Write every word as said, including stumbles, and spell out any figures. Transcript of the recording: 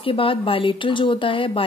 के बाद बायलेटरल जो होता है।